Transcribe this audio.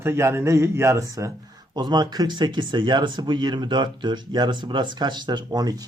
Yani neyi? Yarısı. O zaman 48 ise yarısı bu 24'tür. Yarısı burası kaçtır? 12.